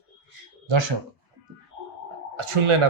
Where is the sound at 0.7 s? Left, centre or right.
Right.